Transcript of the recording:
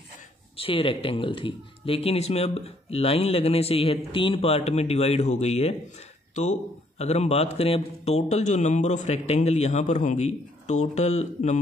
6 rectangle थी, लेकिन इसमें अब लाइन लगने से यह 3 पार्ट में डिवाइड हो गई है। तो अगर हम बात करें अब टोटल जो number of rectangle यहाँ पर होंगी, टोटल।